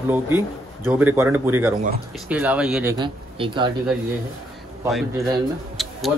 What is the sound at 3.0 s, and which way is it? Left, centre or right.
Speech, centre.